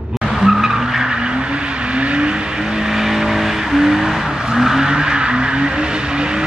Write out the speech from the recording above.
(no speech)